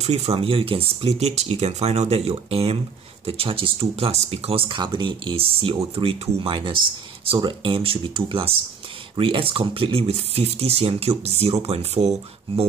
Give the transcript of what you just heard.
From here you can split it. You can find out that your M, the charge is 2 plus because carbonate is CO3 2 minus. So the M should be 2 plus. Reacts completely with 50 cm cube 0.4 mole.